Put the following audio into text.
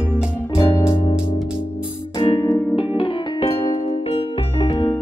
(no speech)